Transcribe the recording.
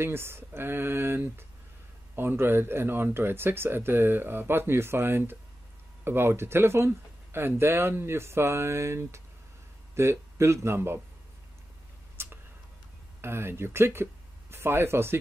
And Android and Android 6. At the bottom you find about the telephone, and then you find the build number, and you click 5 or 6.